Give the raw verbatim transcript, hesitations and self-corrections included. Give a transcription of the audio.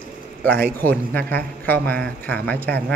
หลายคนนะคะเข้ามาถามอาจารย์ว่า